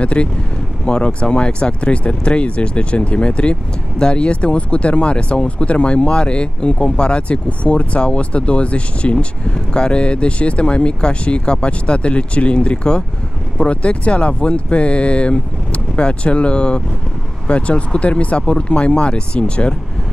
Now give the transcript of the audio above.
Mă rog, sau mai exact 330 de centimetri, dar este un scooter mare sau un scooter mai mare în comparație cu Forza 125, care, deși este mai mic ca și capacitate cilindrică, protecția la vânt pe acel scooter mi s-a părut mai mare, sincer.